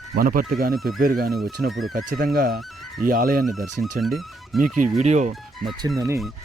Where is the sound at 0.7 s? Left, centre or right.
Centre.